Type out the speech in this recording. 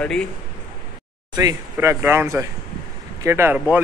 अगाडि चाहिँ पुरा ग्राउन्ड छ, केटाहरू बल।